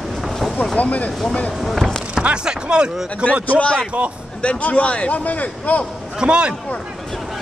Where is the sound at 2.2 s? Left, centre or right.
Right.